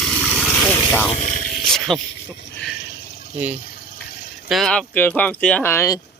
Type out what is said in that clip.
โอ้ สาว นี่นะครับ เกิดความเสียหาย